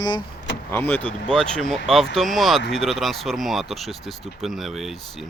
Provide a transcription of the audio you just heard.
А ми тут бачимо автомат гідротрансформатор шестиступеневий Aisin.